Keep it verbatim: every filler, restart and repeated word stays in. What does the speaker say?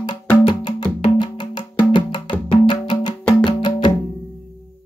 (no speech)